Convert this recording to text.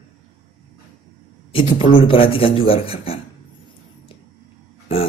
Itu perlu diperhatikan juga rekan-rekan. Nah,